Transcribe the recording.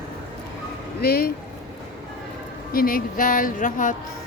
Ve yine güzel, rahat.